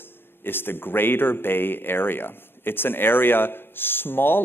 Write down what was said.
Is the Greater Bay Area. It's an area smaller.